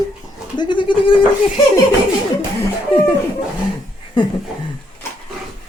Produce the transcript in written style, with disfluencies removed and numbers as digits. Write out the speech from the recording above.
দেখি দেখি দেখি দেখি।